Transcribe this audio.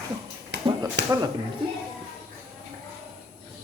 Parla, parla con tutti.